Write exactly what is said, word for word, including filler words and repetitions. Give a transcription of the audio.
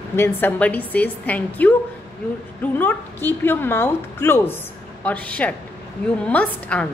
When somebody says thank you, you do not keep your mouth closed or shut. You must answer.